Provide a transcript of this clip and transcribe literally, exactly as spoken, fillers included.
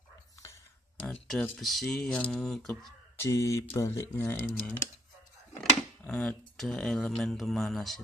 Ada besi yang ke, di baliknya ini ada elemen pemanas.